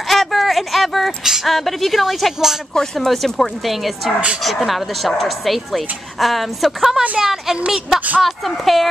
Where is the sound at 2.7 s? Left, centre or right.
Centre.